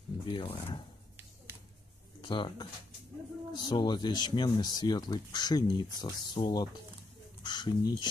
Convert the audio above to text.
Белая. Так. Солод ячменный светлый, пшеница, солод пшеничный.